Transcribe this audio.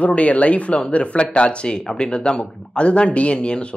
இவருடைய லைஃப்பில் வந்து ரிஃப்ளெக்ட் ஆச்சு அப்படின்றது தான் முக்கியம். அதுதான் டிஎன்ஏன்னு சொல்லுவோம்.